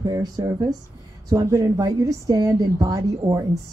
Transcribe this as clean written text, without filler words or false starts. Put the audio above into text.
Prayer service. So I'm going to invite you to stand in body or in